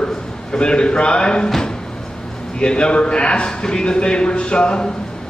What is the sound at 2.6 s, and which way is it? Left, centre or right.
A man's voice, left.